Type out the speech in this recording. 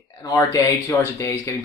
An hour a day, 2 hours a day is getting